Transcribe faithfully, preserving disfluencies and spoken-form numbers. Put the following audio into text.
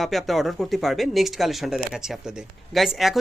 আপনারা অর্ডার করতে পারবেন। নেক্সট কালেকশনটা দেখাচ্ছি আপনাদের গাইস এখন।